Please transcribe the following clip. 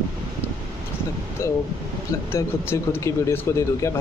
लगता है खुद से खुद की वीडियोस को दे दूँ क्या?